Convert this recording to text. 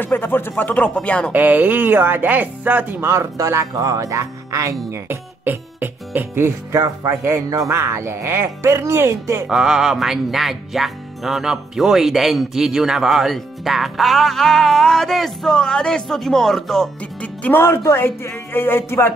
Aspetta, forse ho fatto troppo piano. E io adesso ti mordo la coda. Agne. Ti sto facendo male, eh? Per niente. Oh, mannaggia, non ho più i denti di una volta. Adesso ti mordo. Ti mordo e ti faccio.